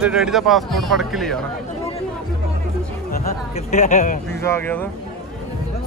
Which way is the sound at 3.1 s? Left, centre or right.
Left.